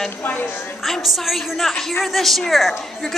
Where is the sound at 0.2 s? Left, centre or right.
Left.